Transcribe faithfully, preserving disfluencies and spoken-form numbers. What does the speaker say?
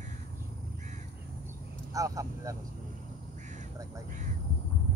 Alhamdulillah bosku. Strike lagi.